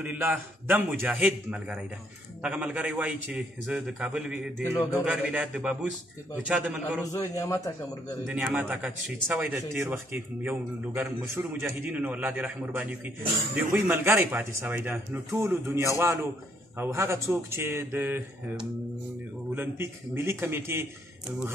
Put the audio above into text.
الحمدلله د مجاهد ملګری ده. دغه ملګری وایي چې زه د کابل د لوګر ولایت د بابوس د چا د ملګرو نعمت اکا ملګری، د نعمت اکا چې شهید سوی ده تېر وخت کې، یو لوګر مشهور مجاهدینو، نو الله دې رحم ورباندې وکړي، د هغوی ملګری پاتې سوی ده. نو ټولو دنیاوالو او هغه څوک چې د المپیک ملي کمیټې.